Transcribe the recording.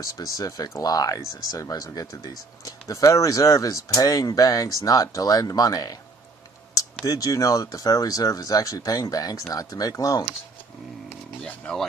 Specific lies, so you might as well get to these. The Federal Reserve is paying banks not to lend money. Did you know that the Federal Reserve is actually paying banks not to make loans? Yeah, no, I